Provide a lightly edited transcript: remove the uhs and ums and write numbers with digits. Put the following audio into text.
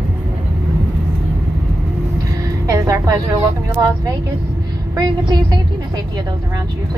It is our pleasure to welcome you to Las Vegas, where you can see your safety and the safety of those around you.